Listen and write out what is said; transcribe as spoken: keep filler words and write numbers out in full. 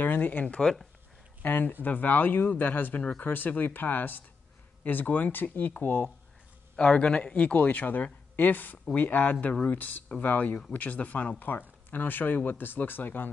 They're in the input, and the value that has been recursively passed is going to equal, are gonna equal each other if we add the roots value, which is the final part. And I'll show you what this looks like on